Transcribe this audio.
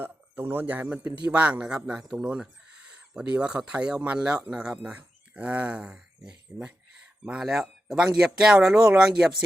ตรงโน้นอย่าให้มันเป็นที่ว่างนะครับนะตรงโน้นนะ พอดีว่าเขาไถเอามันแล้วนะครับนะ นี่เห็นไหม มาแล้วระวังเหยียบแก้วนะลูกระวังเหยียบ